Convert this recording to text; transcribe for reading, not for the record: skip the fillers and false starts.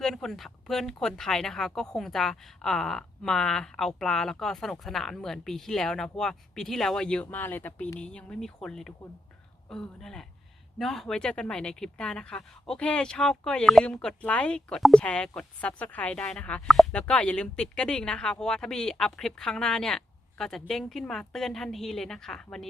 พื่อนคนไทยนะคะ ก็คงจะมาเอาปลาแล้วก็สนุกสนานเหมือนปีที่แล้วนะ เพราะว่าปีที่แล้วอะเยอะมากเลยแต่ปีนี้ยังไม่มีคนเลยทุกคน เออ นั่นแหละ เนาะไว้เจอกันใหม่ในคลิปหน้านะคะ โอเค ชอบก็อย่าลืมกดไลค์ กดแชร์ กด Subscribe ได้นะคะ แล้วก็อย่าลืมติดกระดิ่งนะคะ เพราะว่าถ้าบีอัพคลิปครั้งหน้าเนี่ย ก็จะเด้งขึ้นมาเตือนทันทีเลยนะคะ วันนี้